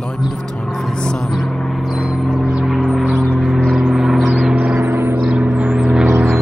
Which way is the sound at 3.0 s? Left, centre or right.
Centre.